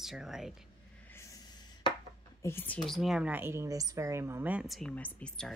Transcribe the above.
Like, excuse me, I'm not eating this very moment, so you must be starving.